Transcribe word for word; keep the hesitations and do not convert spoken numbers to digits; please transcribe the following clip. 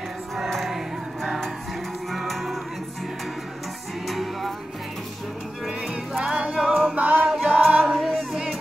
Way the mountains move into the sea. Nations raise. I know my God is in.